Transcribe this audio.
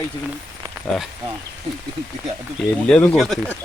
എല്ലതും കൊടുത്ത്.